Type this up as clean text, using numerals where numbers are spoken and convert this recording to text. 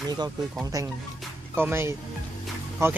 นี่ก็คือของแต่ง ก็ไม่ ก็แค